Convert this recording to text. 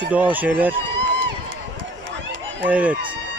Doğal şeyler. Evet.